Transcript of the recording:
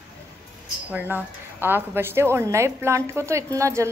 वरना आँख बचते। और नए प्लांट को तो इतना जल्दी।